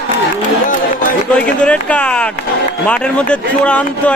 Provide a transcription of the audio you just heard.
দুটোই কিন্তু red card. মাঠের মধ্যে চূড়ান্ত।